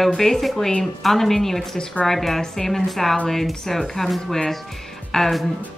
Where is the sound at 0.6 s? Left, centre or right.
Left.